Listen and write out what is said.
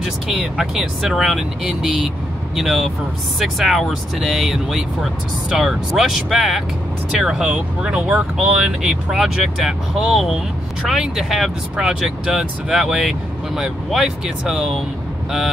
I can't sit around in Indy, you know, for 6 hours today and wait for it to start. Rush back to Terre Haute. We're gonna work on a project at home, trying to have this project done so that way when my wife gets home,